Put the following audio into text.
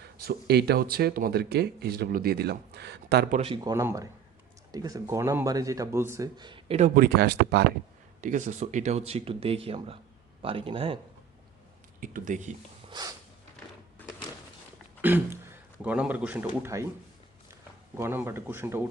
So এইটা হচ্ছে তোমাদেরকে HW দিয়ে দিলাম। তারপর আসি গ নাম্বারে, ঠিক আছে? গ নাম্বারে যেটা বলছে এটাও পরীক্ষায় আসতে পারে, ঠিক আছে? সো এটা হচ্ছে একটু দেখি আমরা পারি কিনা, হ্যাঁ একটু দেখি। গ নাম্বার কোশ্চেনটা উঠাই, গ নাম্বারটা কোশ্চেনটা।